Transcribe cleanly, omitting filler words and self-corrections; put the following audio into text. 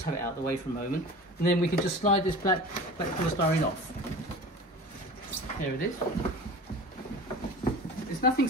Have it out of the way for a moment, and then we can just slide this black polystyrene off. There it is. There's nothing.